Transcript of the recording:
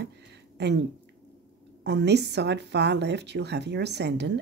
And on this side, far left, you'll have your ascendant,